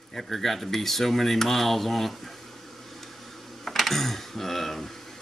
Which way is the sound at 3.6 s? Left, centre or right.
Centre.